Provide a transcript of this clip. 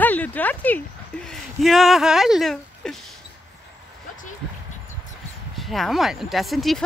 Hallo Dotti. Ja, hallo. Schau mal, und das sind die